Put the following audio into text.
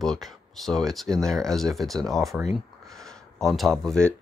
Book. So it's in there as if it's an offering. On top of it